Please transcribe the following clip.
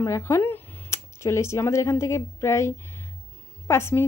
আমরা এখন চলে এসেছি। আমাদের এখান থেকে প্রায় 5 মিনিট।